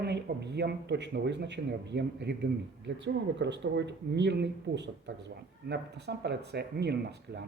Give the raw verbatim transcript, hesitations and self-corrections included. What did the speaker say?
Об'єм, точно визначений об'єм рідини. Для цього використовують мірний посуд, так званий. Насамперед це мірна склянка.